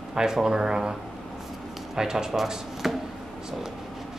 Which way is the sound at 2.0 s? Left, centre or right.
Centre.